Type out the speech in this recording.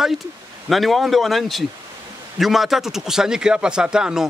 Na niwaombe wananchi, Jumatatu tukusanyike hapa saa 5.